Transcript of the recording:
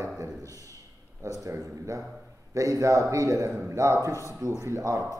Ayetleridir. Estağfirullah. Ve izâ qîle lehum lâ tufsidû fil ard.